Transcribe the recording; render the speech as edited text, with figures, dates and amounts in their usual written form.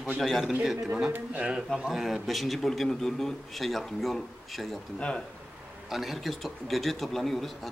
Hoca yardımcı etti bana. Evet. Tamam. 5. Bölge Müdürlüğü şey yaptım, yol şey yaptım. Evet. Hani herkes gece toplanıyoruz.